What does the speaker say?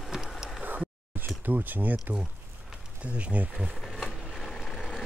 Chuj, czy tu, czy nie tu. Też nie tu.